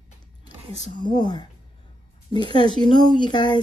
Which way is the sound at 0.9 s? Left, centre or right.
Centre.